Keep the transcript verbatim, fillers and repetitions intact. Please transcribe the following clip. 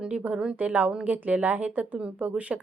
भरून ते लावून घेतलेलं आहे. तर तुम्ही बघू शकता.